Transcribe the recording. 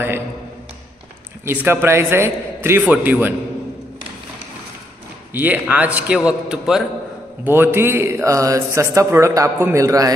है। इसका प्राइस है 341। ये आज के वक्त पर बहुत ही सस्ता प्रोडक्ट आपको मिल रहा है।